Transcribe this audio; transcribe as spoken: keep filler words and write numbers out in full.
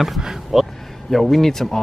Well, yo, we need some.